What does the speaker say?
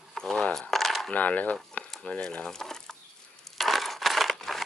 เพราะว่านานแล้วครับไม่ได้ล้าง